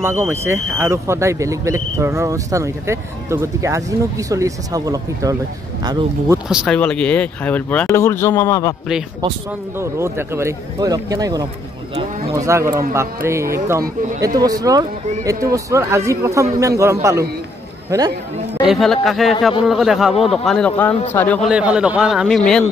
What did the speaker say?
সমাগম হৈছে আৰু সদায় বেলেগ বেলেগ ধৰণৰ অনুষ্ঠান হৈ থাকে। তো গতিকে আজিনো কি চলি আছে চাওঁ বলক ভিতৰলৈ। আৰু বহুত খোজকাঢ়িব লাগে এই হাইৱেৰ পৰা। সূৰ্য মামা, বাপৰে, প্ৰচণ্ড ৰ'দ একেবাৰে। ঐ ৰক, কেনে গৰম, মজা গৰম, বাপৰে একদম। এইটো বছৰৰ আজি প্ৰথম ইমান গৰম পালো, হয়নে? এইফালে কাষে কাষে আপোনালোকে দেখা পাব দোকানে দোকান, চাৰিওফালে এইফালে দোকান। আমি মেইন।